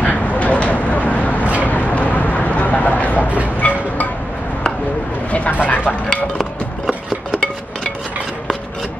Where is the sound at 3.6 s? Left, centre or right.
Left.